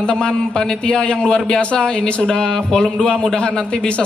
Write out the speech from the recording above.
Teman-teman panitia yang luar biasa, ini sudah volume 2, mudahan nanti bisa.